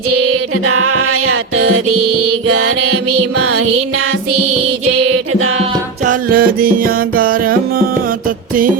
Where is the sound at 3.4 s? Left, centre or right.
Right.